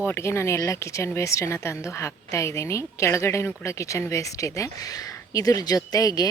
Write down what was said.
ಪಾಟ್ಗೆ ನಾನು ಎಲ್ಲ ಕಿಚನ್ ವೇಸ್ಟನ್ನು ತಂದು ಹಾಕ್ತಾ ಇದ್ದೀನಿ. ಕೆಳಗಡೆನೂ ಕೂಡ ಕಿಚನ್ ವೇಸ್ಟ್ ಇದೆ. ಇದ್ರ ಜೊತೆಗೆ.